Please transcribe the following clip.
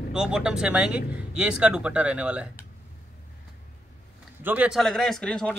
Top bottom same आएंगे। ये इसका दुपट्टा रहने वाला है। जो भी अच्छा लग रहा है स्क्रीनशॉट।